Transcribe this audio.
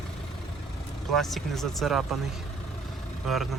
Пластик не зацарапаний. В гарному.